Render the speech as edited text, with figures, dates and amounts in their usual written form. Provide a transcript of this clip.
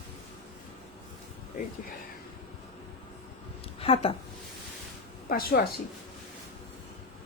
এই যে হাতা, 580।